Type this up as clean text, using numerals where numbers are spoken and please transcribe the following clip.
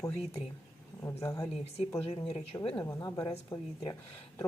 Повітрі. Взагалі, всі поживні речовини вона бере з повітря.